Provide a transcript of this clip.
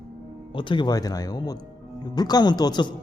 어떻게 봐야 되나요? 뭐 물감은 또